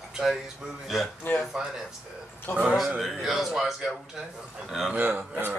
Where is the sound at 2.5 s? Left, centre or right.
Left.